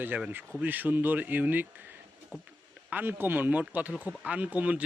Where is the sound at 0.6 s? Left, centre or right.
Right.